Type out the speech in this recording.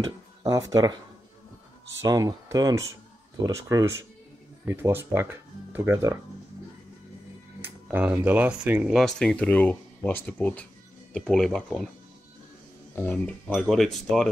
After some turns to the screws, it was back together. And the last thing to do was to put the pulley back on. And I got it started.